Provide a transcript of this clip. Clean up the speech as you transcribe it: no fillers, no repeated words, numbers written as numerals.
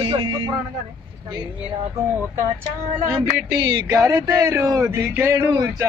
पुराना गाने। मेरा गाँव का चाला बिटी घर तेरू दिखेणु।